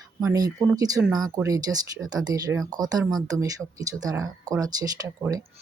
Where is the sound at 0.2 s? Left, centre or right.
Centre.